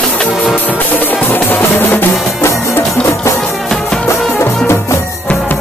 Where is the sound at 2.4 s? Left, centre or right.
Left.